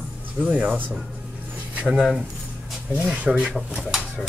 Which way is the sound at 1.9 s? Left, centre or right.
Centre.